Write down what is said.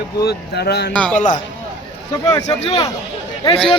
ధర. చెప్పు చెప్పు.